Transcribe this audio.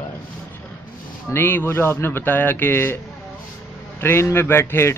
नहीं, वो जो आपने बताया कि ट्रेन में बैठे।